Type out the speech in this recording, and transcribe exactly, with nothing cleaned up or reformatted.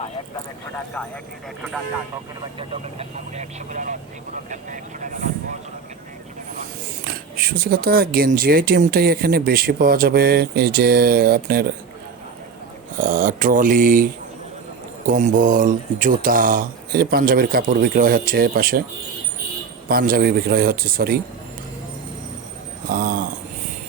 একদম একশো টাকা, এক একশো টাকা। টকের বাচ্চা টকের খেলনাগুলো একশো করে লন, যে কোনো খেলনা একশো টাকা লন, বড় ছোট খেলনা একশো টাকা লন। সোজা কথা, গেঞ্জি আইটেমটাই এখানে বেশি পাওয়া যাবে। এই যে আপনার ট্রলি, কম্বল, জুতা, এই যে পাঞ্জাবির কাপড় বিক্রয় হচ্ছে পাশে, পাঞ্জাবি বিক্রয় হচ্ছে, সরি।